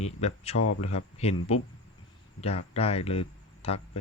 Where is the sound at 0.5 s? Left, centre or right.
Left.